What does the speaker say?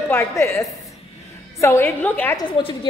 Like this. So it look, I just want you to get